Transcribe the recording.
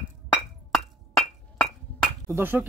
তো দর্শক,